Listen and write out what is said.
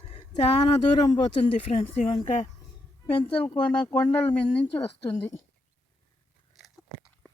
చాలా దూరం పోతుంది ఫ్రెండ్స్ ఈ వంకాయ. పెంచలకోన కొండల మీద నుంచి వస్తుంది.